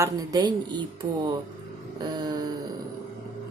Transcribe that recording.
Гарний день і по.